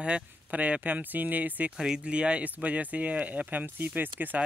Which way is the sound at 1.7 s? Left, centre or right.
Centre.